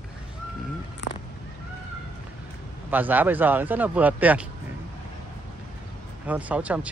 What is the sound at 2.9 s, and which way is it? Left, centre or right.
Speech, centre.